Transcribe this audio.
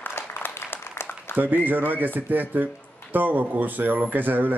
Toi biisi on oikeasti tehty toukokuussa, jolloin kesä yleensä.